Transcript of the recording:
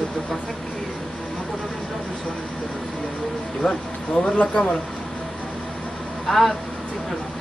Lo que pasa es que no me acuerdo bien las razones, pero sí algo. Iván, ¿puedo ver la cámara? Ah, sí, claro.